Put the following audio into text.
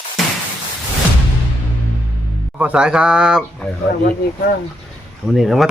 พ่อสายครับ เออ สวัสดี สวัสดีค่ะ วันนี้ก็มา